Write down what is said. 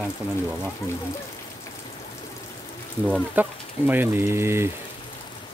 Tan pawn a nuam a hmun hi nuam tak mai a ni.